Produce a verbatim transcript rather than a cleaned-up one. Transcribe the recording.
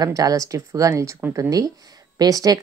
చాలా స్టిఫ్గా నిల్చుకుంటుంది. పేస్టే.